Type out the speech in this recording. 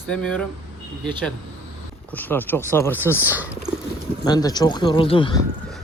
İstemiyorum. Geçelim. Kuşlar çok sabırsız. Ben de çok yoruldum.